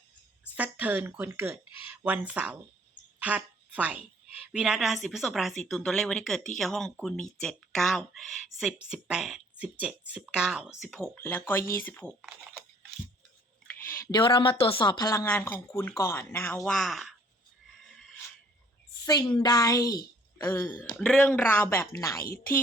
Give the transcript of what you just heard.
Saturn คนเกิดวันเสาร์ ธาตุไฟ วีนัสราศีพฤษภราศีตุลตัวเลขวันที่เกิดที่เกี่ยวข้องคุณมี 7 9 10 18 17 19 16 แล้วก็ 26 เดี๋ยวเรามาตรวจสอบพลังงานของคุณก่อนนะคะว่า สิ่งใด เรื่องราวแบบไหนที่